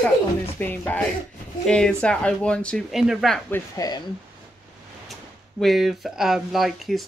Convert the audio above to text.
Sat on his beanbag is that I want to interact with him with like his